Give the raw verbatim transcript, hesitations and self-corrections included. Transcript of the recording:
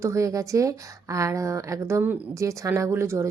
হয়ে গেছে। আর একদম যে ছানাগুলো জড়ো।